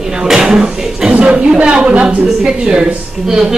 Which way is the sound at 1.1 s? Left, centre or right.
Right.